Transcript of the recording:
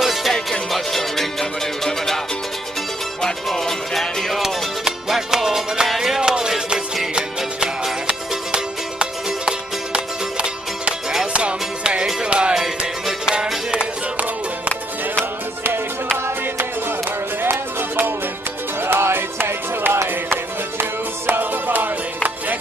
Taking mushering, dabba-doo, dabba-da. Whack for my daddy-o, whack for my daddy-o, there's whiskey in the jar. Now some take delight in the carriages a-rolling, and others take delight in the hurling and the bowling, but I take delight in the juice of the barley.